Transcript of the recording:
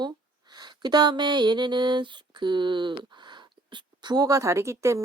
그 다음에 얘네는 그 부호가 다르기 때문에.